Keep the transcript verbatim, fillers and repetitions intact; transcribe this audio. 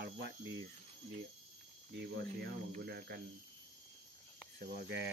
Buat di di di Bosnia menggunakan sebagai.